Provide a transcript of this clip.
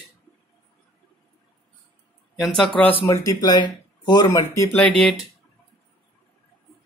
यांचा cross multiply, 4 multiplied 8.